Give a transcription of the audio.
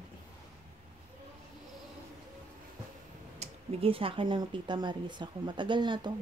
Bigay sa akin ng Tita Marisa ko. Matagal na to.